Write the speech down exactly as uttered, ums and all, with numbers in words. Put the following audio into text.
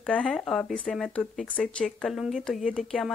है। अब इसे मैं टूथपिक से चेक कर लूँगी। तो ये देखिए हमारा।